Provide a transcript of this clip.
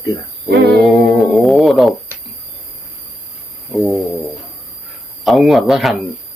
ติล่ะ โอ้ โอ้ ดอก โอ้ เอางวดว่าหัน